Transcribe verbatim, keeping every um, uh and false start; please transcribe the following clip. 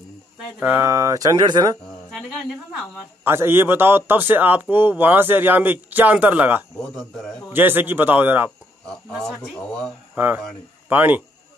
चंडीगढ़ से ना? अच्छा, ये बताओ तब से आपको वहाँ से और यहाँ में क्या अंतर लगा? बहुत अंतर है। जैसे कि बताओ जरा आप। हवा, हाँ, पानी। पानी।